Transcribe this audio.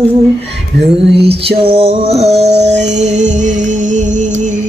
Gửi cho ai.